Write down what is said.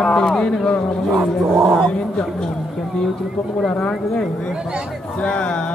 Ini nih kalau ngomong ya, angin jak mungkin dia celepuk ke udara itu, guys. Ya.